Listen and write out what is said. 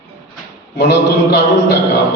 मनातून काढून टाका.